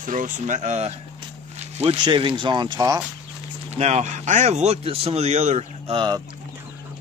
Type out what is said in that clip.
Throw some wood shavings on top. Now, I have looked at some of the other